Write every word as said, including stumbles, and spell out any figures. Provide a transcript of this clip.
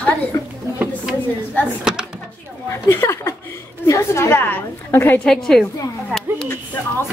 Cut it with the scissors. That's touching it. Supposed to do that. Okay, take two. Okay. They're all.